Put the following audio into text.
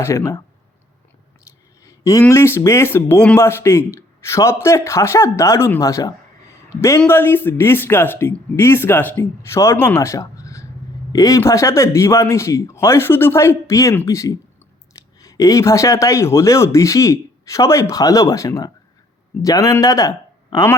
আসে না। ইংলিশ বেশ বোমবাস্টিং, শব্দে ঠাসা দারুণ ভাষা। Bengal is disgusting, disgusting, সর্বনাশা। এই ভাষাতে দিবানিশি হয় শুধু ভাই পিএনপিসি। এই ভাষা তাই হলেও দিশি সবাই ভালোবাসে না। জানেন দাদা, আমার।